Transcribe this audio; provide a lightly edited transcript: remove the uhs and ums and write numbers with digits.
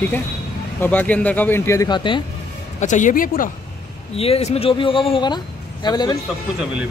ठीक है। और बाकी अंदर का इंटीरियर दिखाते हैं। अच्छा ये भी है पूरा, ये इसमें जो भी होगा वो होगा ना अवेलेबल? सब कुछ अवेलेबल।